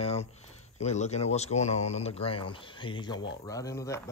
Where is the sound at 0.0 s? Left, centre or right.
Left.